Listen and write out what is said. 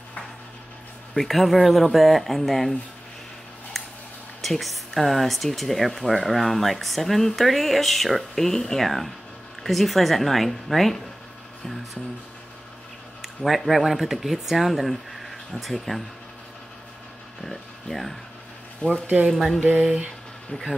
Recover a little bit and then take Steve to the airport around like 7:30-ish or 8, yeah. Because he flies at 9, right? Yeah, so right when I put the kids down, then I'll take him. But yeah. Work day, Monday, recover.